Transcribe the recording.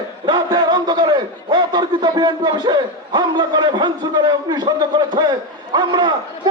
রাতের অন্ধকারে অতর্কিত বিএনপি অফিসে হামলা করে, ভাঙচুর করে, অগ্নিসংযোগ করেছে। আমরা।